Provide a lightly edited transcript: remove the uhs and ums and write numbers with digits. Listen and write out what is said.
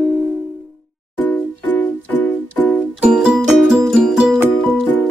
(no speech)